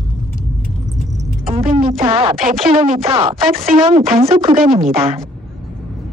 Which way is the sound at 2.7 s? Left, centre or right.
Right.